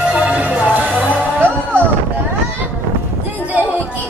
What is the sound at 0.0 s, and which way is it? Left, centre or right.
Music, right.